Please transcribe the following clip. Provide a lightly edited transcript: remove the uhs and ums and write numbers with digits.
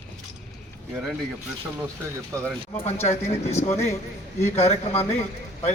ఇక రండి, ఇక ప్రెషర్లు వస్తే చెప్తా రండి. గ్రామ పంచాయతీని తీసుకొని ఈ కార్యక్రమాన్ని.